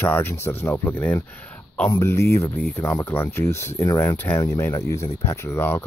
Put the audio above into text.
Charging, so there's no plugging in. Unbelievably economical on juice. In around town, you may not use any petrol at all.